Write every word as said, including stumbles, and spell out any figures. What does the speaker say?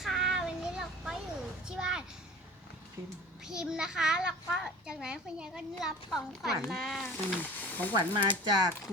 ค่ะวันนี้เราก็อยู่ที่บ้าน พิมพ์นะคะ แล้วก็จากนั้นคุณยายก็ได้รับของขวัญมา อืมของขวัญมาจาก